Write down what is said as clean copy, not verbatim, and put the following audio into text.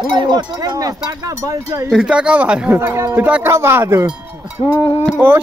Ei, mas tá acabado isso aí. Tá acabado. Tá acabado. Oxe.